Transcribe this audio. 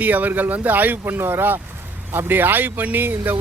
அவர்கள் வந்து ஆய்வு பண்ணுவாரா? அப்படி ஆய்வு பண்ணி இந்த